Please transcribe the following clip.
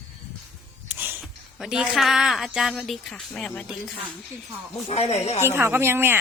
สวัสดีค่ะ อาจารย์สวัสดีค่ะ แม่สวัสดีค่ะ มึงไปไหน กินข้าวกับยังแม่